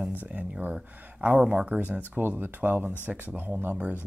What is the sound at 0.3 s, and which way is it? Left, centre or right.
Speech, right.